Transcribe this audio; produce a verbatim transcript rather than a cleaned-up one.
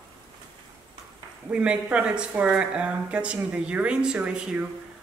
We make products for um, catching the urine, so if you